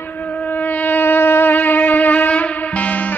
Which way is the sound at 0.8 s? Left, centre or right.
Left.